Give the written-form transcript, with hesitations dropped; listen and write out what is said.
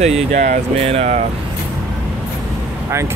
Tell you guys, man, I